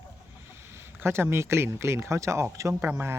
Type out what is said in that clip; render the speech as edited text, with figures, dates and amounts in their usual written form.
เขาจะมีกลิ่นเขาจะออกช่วงประมา